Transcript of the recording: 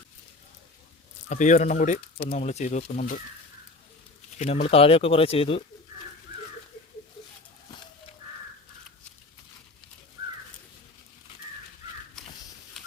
അപ്പോൾ ഈ ഒരെണ്ണം കൂടി ഒന്ന് നമ്മൾ ചെയ്ത് വെക്കുന്നുണ്ട്. പിന്നെ നമ്മൾ താഴെയൊക്കെ കുറേ ചെയ്തു.